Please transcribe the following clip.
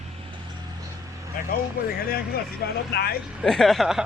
แต่เขาบ่อยากให้เรียนเขาก็สิว่ารถหลาย